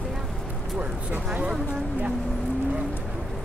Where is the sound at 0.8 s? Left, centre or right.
Right.